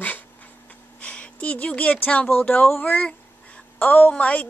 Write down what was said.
Did you get tumbled over? Oh my